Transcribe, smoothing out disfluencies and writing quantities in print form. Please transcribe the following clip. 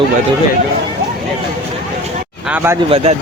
બધું છે. જો આ બાજુ બધા.